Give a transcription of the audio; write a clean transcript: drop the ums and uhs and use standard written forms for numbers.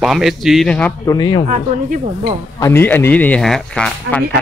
ปั๊ม SG นะครับ ตัวนี้ ตัวนี้ที่ผมบอก อันนี้นี่ฮะพัน